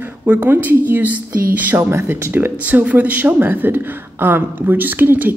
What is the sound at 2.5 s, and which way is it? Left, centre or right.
Speech, right.